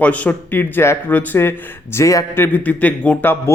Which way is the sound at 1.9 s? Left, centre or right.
Left.